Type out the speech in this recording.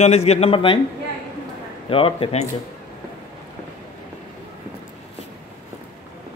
One is gate number 9? Yeah, gate number 9. Okay, thank you.